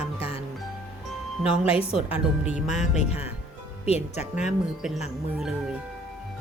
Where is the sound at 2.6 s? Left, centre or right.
Left.